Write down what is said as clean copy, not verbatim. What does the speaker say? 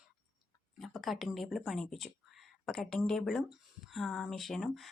അപ്പോൾ cutting table പണിയിപ്പിച്ചു. അപ്പോൾ cutting ടേബിളും മെഷീനും.